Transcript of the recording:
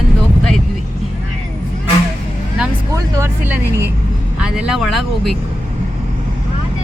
ಹೋಗ್ತಾ ಇದ್ವಿ. ನಮ್ಮ ಸ್ಕೂಲ್ ತೋರಿಸಿಲ್ಲ ನಿನಗೆ, ಅದೆಲ್ಲ ಒಳಗೆ ಹೋಗ್ಬೇಕು.